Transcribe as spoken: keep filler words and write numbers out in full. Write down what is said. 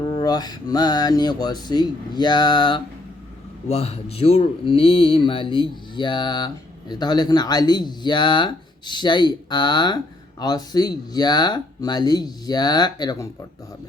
রহমানি গসিয়া ওয়াহজুরনি মালিয়া। তাহলে এখানে আলিয়া, শাইআ, আসিয়া, মালিয়া এরকম পড়তে হবে।